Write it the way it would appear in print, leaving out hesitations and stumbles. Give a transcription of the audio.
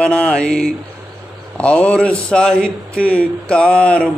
बनाई और साहित्यकार।